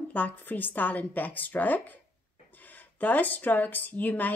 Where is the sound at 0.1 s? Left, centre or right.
Left.